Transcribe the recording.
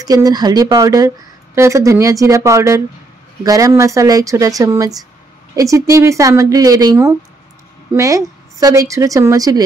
इसके अंदर हल्दी पाउडर, थोड़ा सा धनिया जीरा पाउडर, गरम मसाला एक छोटा चम्मच। ये जितनी भी सामग्री ले रही हूँ मैं सब एक छोटा चम्मच ही ले।